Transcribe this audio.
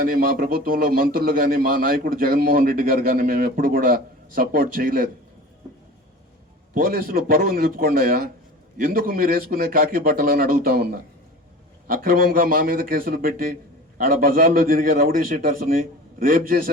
మా ప్రభుత్వంలో మంత్రులు కానీ, మా నాయకుడు జగన్మోహన్ రెడ్డి గారు కానీ మేము ఎప్పుడు కూడా సపోర్ట్ చేయలేదు. పోలీసులు పరువు నిలుపుకోండియా, ఎందుకు మీరు వేసుకునే కాకి బట్టలు అని అడుగుతా ఉన్నా. అక్రమంగా మా మీద కేసులు పెట్టి ఆడ బజార్లో తిరిగే రౌడీ షీటర్స్ని రేప్ చేసే.